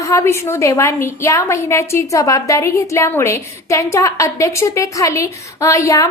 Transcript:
महाविष्णू देवांनी या महिन्याची जबाबदारी घेतल्यामुळे त्यांच्या अध्यक्षतेखाली या.